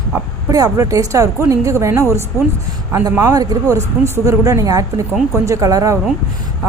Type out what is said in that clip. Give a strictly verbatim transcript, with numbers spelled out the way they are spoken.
அப்படி அவ்வளோ டேஸ்ட்டாக இருக்கும். நீங்கள் வேணால் ஒரு ஸ்பூன் அந்த மாவு அரைக்கிறப்ப ஒரு ஸ்பூன் சுகர் கூட நீங்கள் ஆட் பண்ணிக்கோங்க, கொஞ்சம் கலராக வரும்.